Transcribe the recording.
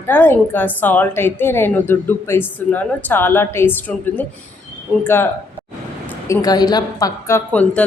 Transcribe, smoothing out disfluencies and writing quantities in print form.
ఇంకా సాల్ట్ అయితే నేను దొడ్డుప్పు వేస్తున్నాను, చాలా టేస్ట్ ఉంటుంది. ఇంకా ఇలా పక్కా కొలతలు.